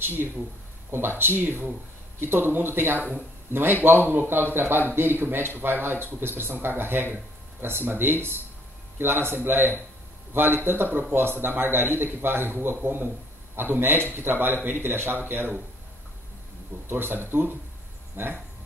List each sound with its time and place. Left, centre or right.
0.0 s speech: right
3.0 s speech: right
3.5 s speech: right
16.9 s speech: right